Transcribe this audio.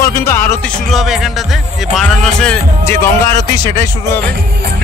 কিন্তু আরতি শুরু হবে এখানটাতে, এই বারাণসীর যে গঙ্গা আরতি সেটাই শুরু হবে।